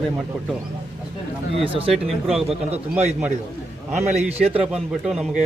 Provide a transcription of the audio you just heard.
ಮಾಡಿಕೊಟ್ಟು ಈ ಸೊಸೈಟಿನ ಇಂಪ್ರೂವ್ ಆಗಬೇಕಂತ ತುಂಬ ಇದು ಮಾಡಿದ್ರು. ಆಮೇಲೆ ಈ ಕ್ಷೇತ್ರ ಬಂದ್ಬಿಟ್ಟು ನಮಗೆ.